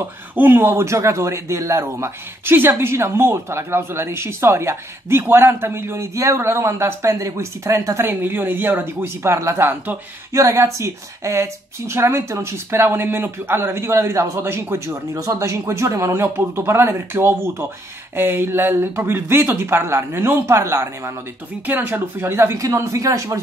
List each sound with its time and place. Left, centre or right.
0.4 s a woman's voice: right
10.3 s a woman's voice: right